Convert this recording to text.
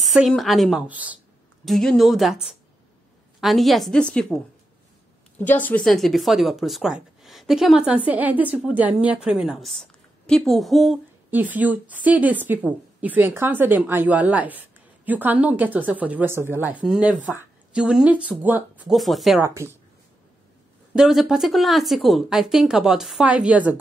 Same animals. Do you know that? And yes, these people, just recently before they were proscribed, they came out and said, hey, these people, they are mere criminals. People who, if you see these people, if you encounter them and you are alive, you cannot get yourself for the rest of your life. Never. You will need to go for therapy. There was a particular article, I think about 5 years ago.